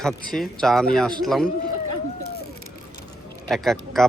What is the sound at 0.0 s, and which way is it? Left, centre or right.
Speech, centre.